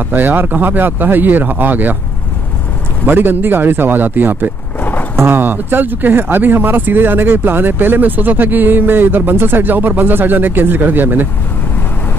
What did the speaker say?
आता है यार, कहाँ पे आता है? ये रहा, आ गया। बड़ी गंदी गाड़ी से आवाज़ आती है यहाँ पे। हाँ तो चल चुके हैं, अभी हमारा सीधे जाने का ही प्लान है। पहले मैं सोचा था कि मैं इधर बंसल साइड जाऊँ, पर बंसल साइड जाने कैंसिल कर दिया मैंने।